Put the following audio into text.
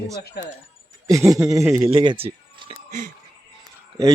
হেলে গেছে। এই।